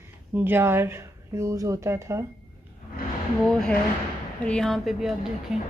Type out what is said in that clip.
Jar use होता था वो है। और यहाँ पे भी आप देखें।